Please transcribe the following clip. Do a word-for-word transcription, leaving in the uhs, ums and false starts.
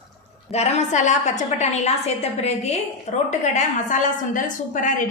கரம் மசாலா, பச்சை பட்டாணிலாம் சேர்த்த பிறகு ரோட்டு கடை மசாலா சுண்டல் சூப்பராக ரெடி.